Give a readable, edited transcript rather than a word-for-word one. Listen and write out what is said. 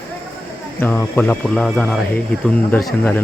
कोल्हापूरला जाणार आहे. इथून दर्शन झाल्यानंतर.